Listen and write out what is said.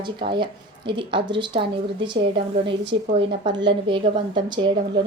జాజికాయ. ఇది అదృష్టాన్ని వృద్ధి చేయడంలో, నిలిచిపోయిన పనులను వేగవంతం చేయడంలో.